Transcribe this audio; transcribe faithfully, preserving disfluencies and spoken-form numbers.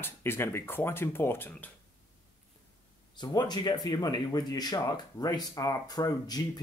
Is going to be quite important. So what do you get for your money with your Shark Race R Pro G P?